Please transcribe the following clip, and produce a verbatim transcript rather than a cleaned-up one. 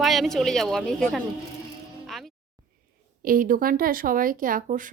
ভাই, আমি চলে যাব, আমি এখানে আমি এই দোকানটা সবাইকে আকর্ষণ।